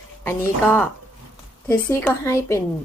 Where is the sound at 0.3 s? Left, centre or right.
Centre.